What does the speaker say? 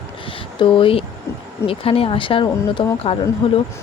তো এখানে আসার অন্যতম কারণ হলো।